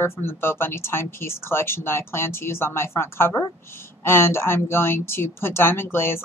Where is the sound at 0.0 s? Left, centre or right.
Left.